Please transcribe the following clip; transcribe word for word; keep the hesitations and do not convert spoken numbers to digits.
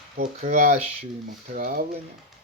Покращуємо травлення.